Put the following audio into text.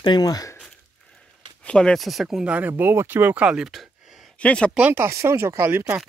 Tem uma floresta secundária boa aqui, o eucalipto. Gente, a plantação de eucalipto é uma